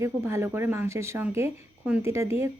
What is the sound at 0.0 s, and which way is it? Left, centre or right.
A woman's voice, centre.